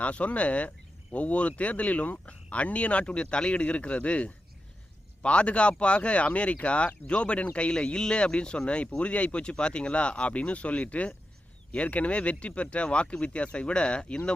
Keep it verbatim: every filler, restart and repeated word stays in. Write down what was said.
நான் சொன்னேன், ஒவ்வொரு தேர்தலிலும் அந்நிய நாட்டுடைய தலையீடு இருக்கிறது, பாதுகாப்பாக அமெரிக்கா ஜோ பைடன் கையில் இல்லை அப்படின்னு சொன்னேன். இப்போ உறுதியாகி போச்சு பார்த்தீங்களா அப்படின்னு சொல்லிட்டு ஏற்கனவே வெற்றி பெற்ற வாக்கு வித்தியாசத்தை விட இந்த